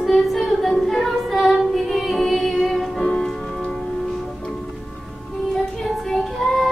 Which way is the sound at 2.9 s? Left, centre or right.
Centre.